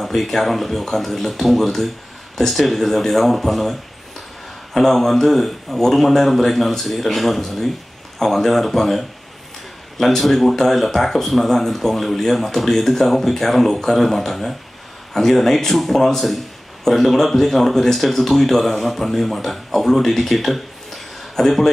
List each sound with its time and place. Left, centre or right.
0.0 s speech: centre
4.7 s speech: centre